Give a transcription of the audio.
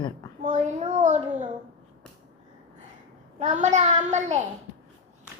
മൊയില് ഓടുന്നു. നമ്മുടെ ആമല്ലേ?